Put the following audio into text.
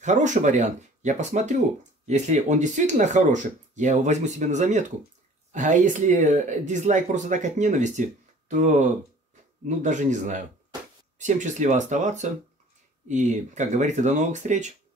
Хороший вариант, я посмотрю. Если он действительно хороший, я его возьму себе на заметку. А если дизлайк просто так от ненависти, то, ну, даже не знаю. Всем счастливо оставаться. И, как говорится, до новых встреч.